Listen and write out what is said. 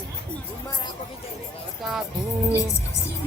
વરસાદ.